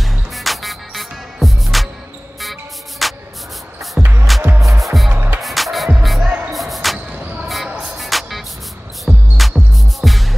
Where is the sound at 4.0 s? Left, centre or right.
Centre.